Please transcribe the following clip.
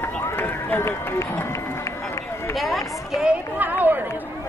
Next, Gabe Howard.